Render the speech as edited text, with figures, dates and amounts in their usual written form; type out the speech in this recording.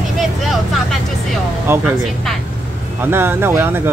里面只要有炸弹，就是有溏心蛋。好，那我要那个。